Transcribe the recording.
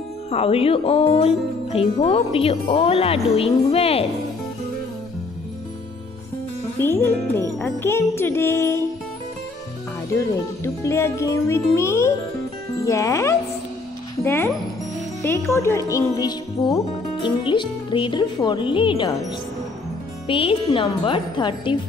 How are you all? I hope you all are doing well. We will play a game today. Are you ready to play a game with me? Yes? Then take out your English book, English Reader for Leaders, page number 34.